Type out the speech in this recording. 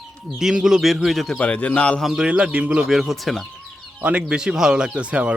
ডিমগুলো বের হয়ে যেতে পারে, যে না আলহামদুলিল্লাহ ডিমগুলো বের হচ্ছে না। অনেক বেশি ভালো লাগতেছে আমার।